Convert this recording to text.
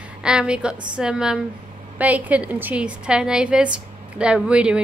And we got some bacon and cheese turnovers. They're really, really